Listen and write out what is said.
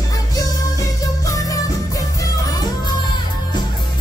And you don't need to wonder, you know it's right.